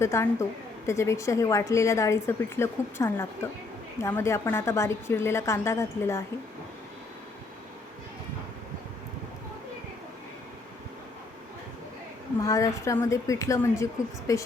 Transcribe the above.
आणतो त्याच्यापेक्षा हे वाटलेल्या डाळीचं पिठलं खूप छान लागतं. यामध्ये आपण आता बारीक चिरलेला कांदा घातलेला आहे. महाराष्ट्रामध्ये पिठलं म्हणजे खूप स्पेशल.